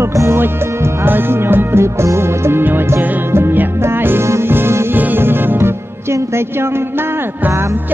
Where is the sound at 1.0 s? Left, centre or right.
Right.